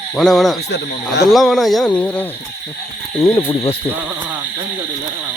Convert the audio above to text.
வேணாம் வேணாம், அதெல்லாம் வேணாம். ஏன் நீ வேற மீனை பிடி ஃபஸ்ட்டு.